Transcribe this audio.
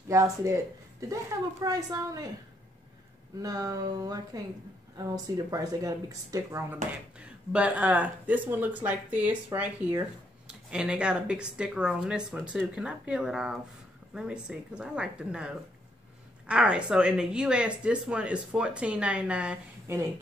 Y'all see that? Did they have a price on it? No, I can't. I don't see the price. They got a big sticker on the back. But this one looks like this right here. And they got a big sticker on this one too. Can I peel it off? Let me see, because I like to know. All right, so in the U.S., this one is $14.99, and in